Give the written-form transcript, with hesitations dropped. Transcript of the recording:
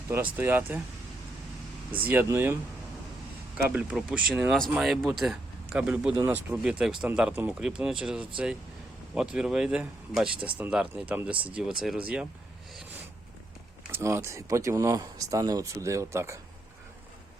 Стояти. З'єднуємо. Кабель пропущений у нас має бути. Кабель буде у нас в трубі, так як в стандартному кріпленні, через оцей отвір вийде. Бачите, стандартний, там, де сидів оцей роз'єм. От, і потім воно стане от сюди отак.